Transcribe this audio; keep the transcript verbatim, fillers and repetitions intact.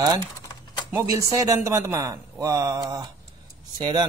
Mobil sedan teman-teman. Wah, sedan.